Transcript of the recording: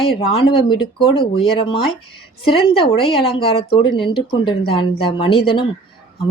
இராணுவ மிடுக்கோடு உயரமாய் சிறந்த உடை அலங்காரத்தோடு நின்று கொண்டிருந்த அந்த மனிதனும்.